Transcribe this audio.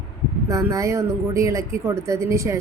നന്നായി ഒന്നും കൂടി ഇളക്കി കൊടുത്തതിന് ശേഷം.